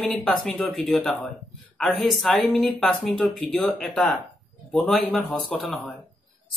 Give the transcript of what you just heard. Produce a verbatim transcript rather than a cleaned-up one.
Minute পাঁচ মিনিটৰ video এটা হয় আৰু সেই চাৰি মিনিট পাঁচ মিনিটৰ ভিডিঅ' এটা বনোৱা ইমান সহজ কথা নহয়।